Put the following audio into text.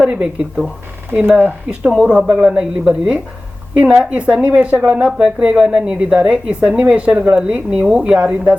ಬರಿಬೇಕಿತ್ತು. ಇನ್ನು ಇಷ್ಟು ಮೂರು ಹಬ್ಬಗಳನ್ನು ಇಲ್ಲಿ ಬರೀರಿ. ಇನ್ನು ಈ ಸನ್ನಿವೇಶಗಳನ್ನು, ಪ್ರಕ್ರಿಯೆಗಳನ್ನು ನೀಡಿದ್ದಾರೆ. ಈ ಸನ್ನಿವೇಶಗಳಲ್ಲಿ ನೀವು ಯಾರಿಂದ